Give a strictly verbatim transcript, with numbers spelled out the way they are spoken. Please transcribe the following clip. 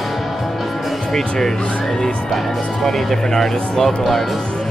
Which features at least about almost twenty different artists, local artists.